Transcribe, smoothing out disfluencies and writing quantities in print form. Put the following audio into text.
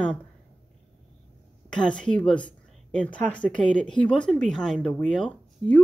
Because he was intoxicated. He wasn't behind the wheel. You